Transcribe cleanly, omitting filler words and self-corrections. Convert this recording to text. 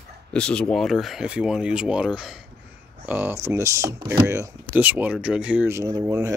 This is water, if you want to use water from this area. This water jug here is another 1.5